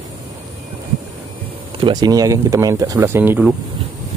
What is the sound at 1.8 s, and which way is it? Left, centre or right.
Speech, centre.